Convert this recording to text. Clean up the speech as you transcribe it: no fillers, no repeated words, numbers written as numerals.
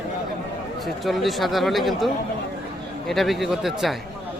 46,000 হলে কিন্তু এটা বিক্রি করতে চায়।